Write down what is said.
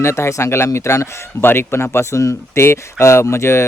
मेहनत आहे सांगायला मित्रांनो, बारीकपणापासून ते म्हणजे.